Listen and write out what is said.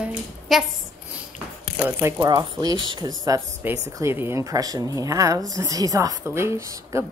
Yes. So it's like we're off leash, because that's basically the impression he has, is he's off the leash. Good.